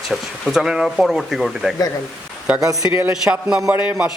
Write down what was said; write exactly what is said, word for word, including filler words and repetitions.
আচ্ছা আচ্ছা, তো চলেন আমরা পরবর্তী গরুটি দেখাই। দেখান। কাকা, সিরিয়ালের সাত নম্বরে।